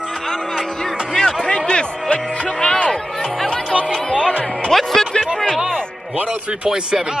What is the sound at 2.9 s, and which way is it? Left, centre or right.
Speech, centre.